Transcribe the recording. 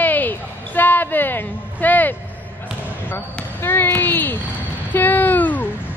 8, 7, 6, 3, 2.